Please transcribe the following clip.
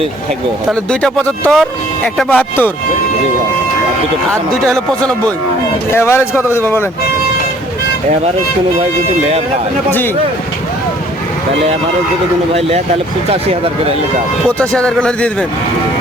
থাকবে। তাহলে দুইটা 75, একটা 72। জি ভাই, আর দুটো। আর দুইটা হলো 95। এভারেজ কত দেবেন বলেন? এভারেজ কোনো ভাই যদি লেয় ভাই, তাহলে এভারেজ যদি কোনো ভাই লেয়, তাহলে 85,000 করে হলে যাবে। 85,000 করে দিয়ে দেবেন।